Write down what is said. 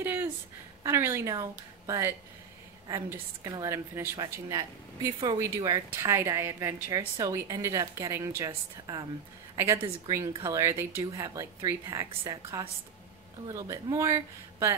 It is. I don't really know, but I'm just gonna let him finish watching that before we do our tie-dye adventure. So we ended up getting just, I got this green color. They do have like 3 packs that cost a little bit more, but